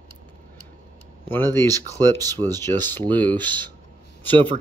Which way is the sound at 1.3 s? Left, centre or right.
Centre.